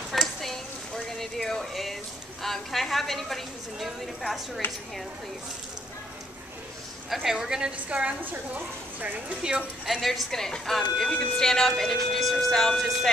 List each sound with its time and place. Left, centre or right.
0.1 s a sound: centre
2.4 s a woman's voice: centre
4.6 s speech: left
7.2 s a woman's voice: centre
8.2 s speech: right
9.4 s a woman's voice: right
9.8 s a woman's voice: centre